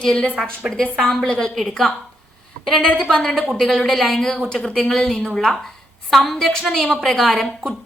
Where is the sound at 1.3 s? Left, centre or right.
Centre.